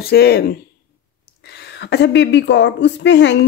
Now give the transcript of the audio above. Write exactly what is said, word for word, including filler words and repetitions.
से। अच्छा baby cot उस पे हैंगिंग।